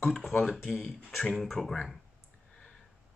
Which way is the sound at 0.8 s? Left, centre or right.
Centre.